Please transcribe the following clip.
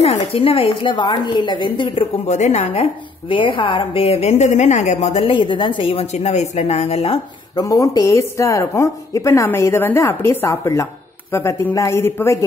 நாங்கள் சின்ன வயசுல வானொலியில வெந்துகிட்டு இருக்கும் போதே நாங்கள் வெந்ததுமே நாங்கள் முதல்ல இதுதான் செய்வோம். சின்ன வயசுல நாங்கெல்லாம் ரொம்பவும் டேஸ்டா இருக்கும். இப்போ நாம இதை வந்து அப்படியே சாப்பிடலாம். இப்போ பார்த்தீங்களா, இது இப்பவே.